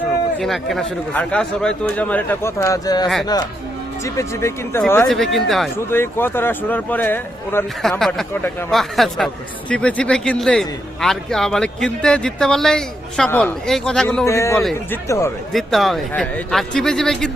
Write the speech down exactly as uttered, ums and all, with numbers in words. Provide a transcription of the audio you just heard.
কেনা কেনা শুরু করছে। আর কাসর ভাই তো ওই যে আমার একটা কথা যে আছে হ্যাঁ। না, চিপে চিপে কিনতে হয়, চিপে চিপে কিনতে হয়। শুধু এই কথাটা শোনার পরে ওনার নাম্বারটা, কন্টাক্ট নাম্বার। আচ্ছা, চিপে চিপে কিনলে আর কি- মানে কিনতে জিততে পারলেই সফল, এই কথাগুলো উনি বলে। জিততে হবে, জিততে হবে। হ্যাঁ, এইটাই। আর চিপে চিপে কিনতে।